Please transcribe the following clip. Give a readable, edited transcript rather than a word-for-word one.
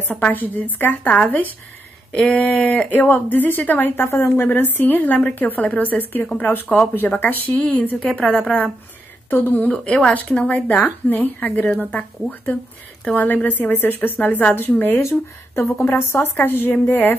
Essa parte de descartáveis. Eu desisti também de estar fazendo lembrancinhas. Lembra que eu falei pra vocês que queria comprar os copos de abacaxi, não sei o que, pra dar pra todo mundo. Eu acho que não vai dar, né? A grana tá curta. Então a lembrancinha vai ser os personalizados mesmo. Então eu vou comprar só as caixas de MDF.